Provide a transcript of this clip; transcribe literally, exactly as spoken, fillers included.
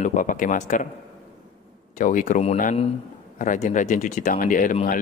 Lupa pakai masker, jauhi kerumunan, rajin-rajin cuci tangan di air mengalir.